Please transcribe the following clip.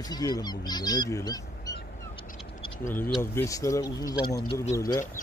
Diyelim bugün de, ne diyelim. Şöyle biraz beçlere uzun zamandır böyle.